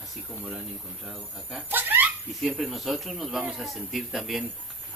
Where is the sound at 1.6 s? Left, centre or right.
Right.